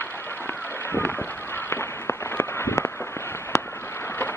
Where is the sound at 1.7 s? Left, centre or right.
Left.